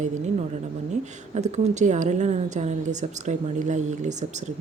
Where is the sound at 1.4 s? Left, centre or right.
Right.